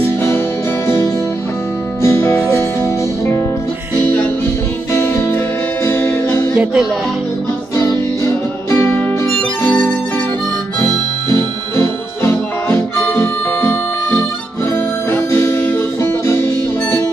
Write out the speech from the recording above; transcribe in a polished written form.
Ya te la.